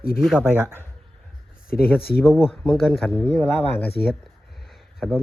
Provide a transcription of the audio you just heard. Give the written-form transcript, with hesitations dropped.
EP ต่อไปกะสิได้เฮ็ดสีบ่บุเมืองเกินขันมีเวลาว่างก็สิเฮ็ด ขันบ่